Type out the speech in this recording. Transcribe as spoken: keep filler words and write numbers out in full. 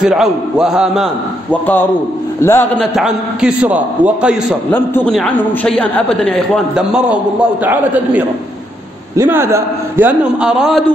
فرعون وهامان وقارون، لا أغنت عن كسرى وقيصر، لم تغن عنهم شيئا أبدا يا إخوان، دمرهم الله تعالى تدميرا. لماذا؟ لأنهم أرادوا.